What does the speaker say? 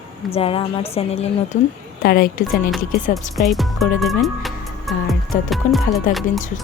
যারা আমার চ্যানেলে নতুন তারা একটু চ্যানেলটিকে সাবস্ক্রাইব করে দেবেন। আর ততক্ষণ ভালো থাকবেন, সুস্থ।